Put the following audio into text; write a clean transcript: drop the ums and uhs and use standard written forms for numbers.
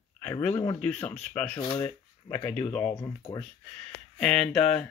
I really want to do something special with it, like I do with all of them, of course. And